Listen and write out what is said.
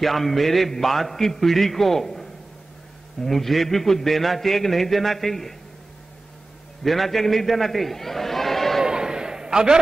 क्या मेरे बाद की पीढ़ी को मुझे भी कुछ देना चाहिए कि नहीं देना चाहिए? देना चाहिए कि नहीं देना चाहिए? अगर